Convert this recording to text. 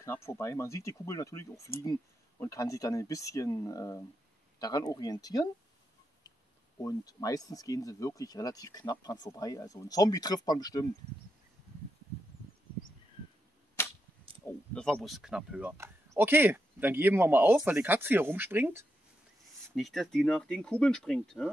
Knapp vorbei. Man sieht die Kugel natürlich auch fliegen und kann sich dann ein bisschen daran orientieren. Und meistens gehen sie wirklich relativ knapp dran vorbei. Also ein Zombie trifft man bestimmt. Oh, das war bloß knapp höher. Okay, dann geben wir mal auf, weil die Katze hier rumspringt. Nicht, dass die nach den Kugeln springt. Ne?